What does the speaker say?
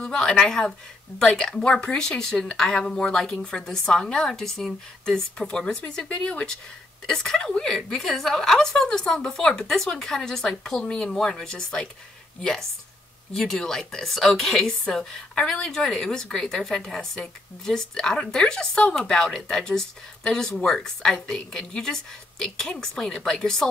Well, and I have like more appreciation. I have a more liking for this song now after seeing this performance music video, which is kind of weird because I was feeling this song before, but this one kind of just like pulled me in more and was just like, yes, you do like this. Okay, so I really enjoyed it. It was great. They're fantastic. Just, I don't, there's just something about it that just works, I think. And you just, I can't explain it, but your soul